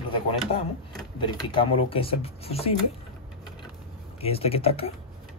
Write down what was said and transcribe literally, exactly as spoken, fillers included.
Lo desconectamos, verificamos lo que es el fusible, que es este que está acá.